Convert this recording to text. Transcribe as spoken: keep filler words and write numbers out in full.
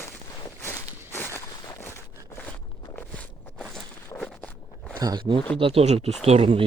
Так, ну туди теж в ту сторону.